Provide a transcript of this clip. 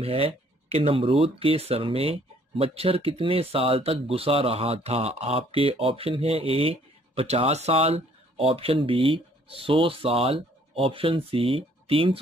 है कि नमरूद के सर में मच्छर कितने साल तक घुसा रहा था? आपके ऑप्शन है ए 50 साल, ऑप्शन बी 100 साल, ऑप्शन सी 300।